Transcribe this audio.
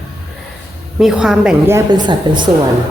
มีความแบ่งแยกเป็นสัดเป็นส่วน